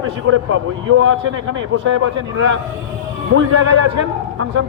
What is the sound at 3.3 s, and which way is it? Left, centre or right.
Speech, right.